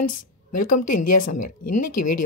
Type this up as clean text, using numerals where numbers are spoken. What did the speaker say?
Friends, welcome to India சமையல். இன்றைக்கி video.